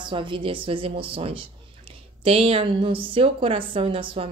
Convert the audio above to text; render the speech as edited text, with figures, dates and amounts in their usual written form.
Sua vida e as suas emoções. Tenha no seu coração e na sua